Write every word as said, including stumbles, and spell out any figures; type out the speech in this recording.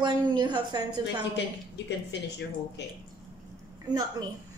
When you have friends and family. Like you can you can finish your whole cake. Not me.